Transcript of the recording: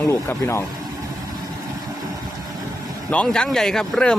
ลูกครับพี่น้อง หนองช้างใหญ่ครับเริ่ม